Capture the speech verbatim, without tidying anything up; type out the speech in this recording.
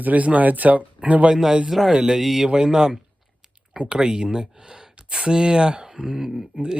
Відрізняється війна Ізраїля і війна України. Це м,